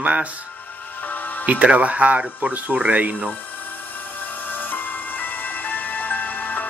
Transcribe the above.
Más y trabajar por su reino.